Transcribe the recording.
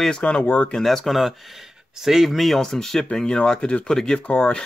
It's going to work, and that's going to save me on some shipping. You know, I could just put a gift card.